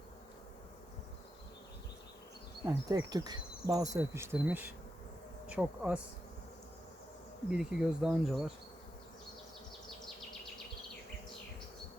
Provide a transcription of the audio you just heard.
Yani tek tük bal serpiştirmiş. Çok az. Bir iki göz daha önce var.